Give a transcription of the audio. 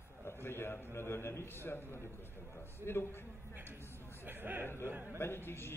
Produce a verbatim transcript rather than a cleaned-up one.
Après, il y a un poulain de Alnamix et un poulain de Coastal Pass. Et donc, ici, cette femelle de Magnétique J.